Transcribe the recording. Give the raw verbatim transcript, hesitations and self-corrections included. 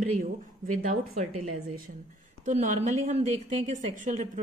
Embryo without fertilization. तो normally हम देखते हैं कि सेक्सुअल।